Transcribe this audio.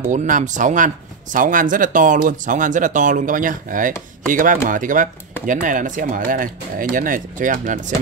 4, 5, 6 ngăn. 6 ngăn rất là to luôn, 6 ngăn rất là to luôn các bác nhá. Đấy, khi các bác mở thì các bác nhấn này là nó sẽ mở ra này. Đấy, nhấn này cho em là nó sẽ.